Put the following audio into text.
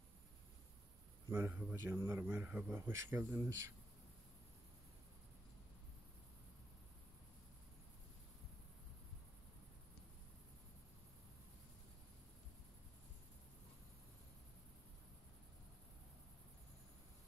Merhaba canlar, merhaba, hoş geldiniz.